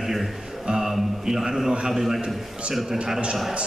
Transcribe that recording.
Here. I don't know how they like to set up their title shots.